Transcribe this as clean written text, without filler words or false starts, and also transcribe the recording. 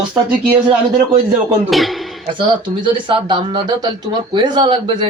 ওস্তাদ তুই কি হয়েছে আমি তোর কই যাবো কোন তুমি। আচ্ছা তুমি যদি চার দাম না দাও তাহলে তোমার কয়ে যাওয়া লাগবে যে।